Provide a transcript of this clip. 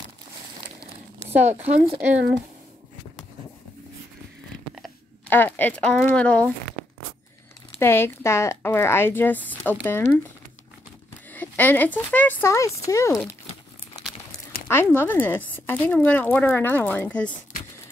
So it comes in its own little bag that where I just opened. And it's a fair size too. I'm loving this. I think I'm going to order another one because